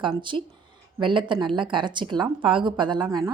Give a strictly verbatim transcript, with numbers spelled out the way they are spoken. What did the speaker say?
காமிச்சு வெல்லத்தை நல்லா கரைச்சிக்கலாம். பாகு பதெல்லாம் வேணாம்.